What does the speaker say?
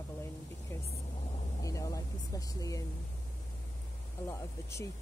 Traveling because, you know, like especially in a lot of the cheap